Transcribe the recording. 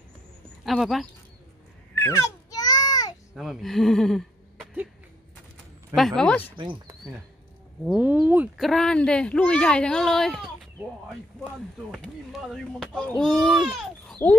เอาป๊าป๊า Dame a mí. ไป vamos. Ven, mira. โอ้ย grande ลูกใหญ่ๆทั้งนั้นเลย ¡Ay, cuántos! ¡Mi madre, un montón! โอ้ยโอ้